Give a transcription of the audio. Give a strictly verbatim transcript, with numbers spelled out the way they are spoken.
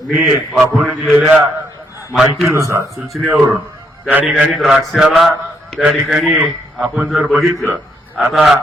मी बापूंनी दिलेल्या माहितीनुसार, सूचनेवरून त्या ठिकाणी द्राक्षाला त्या ठिकाणी आपण जर बघितलं आता.